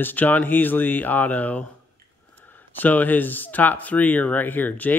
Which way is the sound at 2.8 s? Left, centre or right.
Centre.